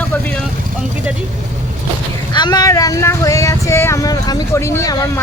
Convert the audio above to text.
করবি অঙ্কিতাদি? আমার রান্না হয়ে গেছে, আমি করিনি, আমার মা।